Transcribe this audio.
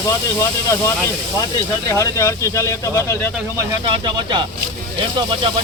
34, 34, 34, 35, 36, 37, 38, 40, 41, 42, 43, 44, 46, 48, 50, 150.